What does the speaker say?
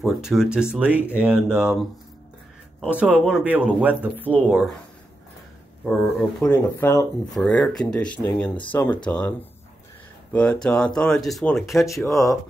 Fortuitously, and also I want to be able to wet the floor or put in a fountain for air conditioning in the summertime. But I thought I just want to catch you up.